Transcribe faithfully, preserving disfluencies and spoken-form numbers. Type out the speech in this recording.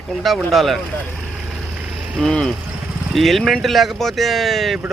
లేకుండా ఉండాలి. ఉండాలి. ఉమ్. ఈ హెల్మెట్ లేకపోతే ఇప్పుడు.